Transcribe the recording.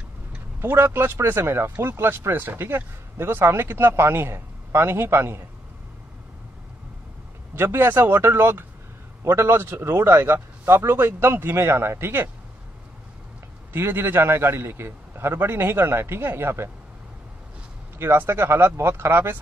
पूरा clutch press है मेरा, full clutch press है, ठीक है। देखो सामने कितना पानी है, पानी ही पानी है। जब भी ऐसा water lodge road आएगा तो आप लोगों को एकदम धीमे जाना है, ठीक है, धीरे धीरे जाना है गाड़ी लेके, हड़बड़ी नहीं करना है, ठीक है। यहाँ पे कि रास्ते के हालात बहुत खराब है।